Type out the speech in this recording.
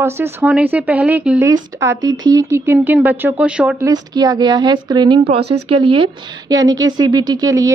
Process होने से पहले एक लिस्ट आती थी कि किन किन बच्चों को शॉर्ट लिस्ट किया गया है स्क्रीनिंग प्रोसेस के लिए, यानी कि सीबीटी के लिए।